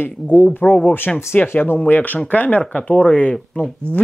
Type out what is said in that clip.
GoPro, в общем, всех, я думаю, экшн-камер, которые, ну, в